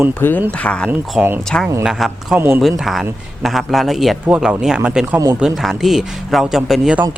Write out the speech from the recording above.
พื้นฐานของช่างนะครับ ข้อมูลพื้นฐานนะครับ รายละเอียดพวกเหล่านี้มันเป็นข้อมูลพื้นฐานที่เราจำเป็นที่จะต้อง